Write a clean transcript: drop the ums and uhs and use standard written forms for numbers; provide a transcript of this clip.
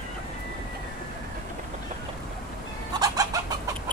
(no speech)